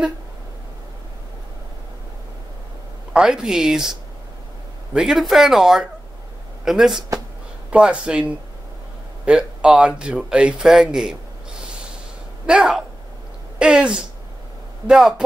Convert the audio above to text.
IPs, making a fan art, and this blasting it onto a fan game. Now, is the